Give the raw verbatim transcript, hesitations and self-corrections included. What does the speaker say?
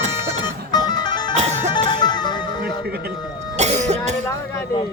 गाडी लावा गाडी.